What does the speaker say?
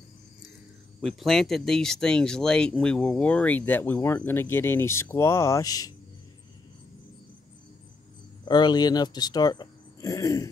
We planted these things late and we were worried that we weren't going to get any squash early enough to start.